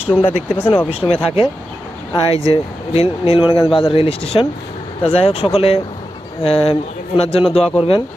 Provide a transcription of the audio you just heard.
রুমটা দেখতে পাচ্ছেন, অফিস রুমে থাকে। আর এই যে নীলমণিগঞ্জ বাজার রেল স্টেশন। তা যাই হোক, সকলে ওনার জন্য দোয়া করবেন।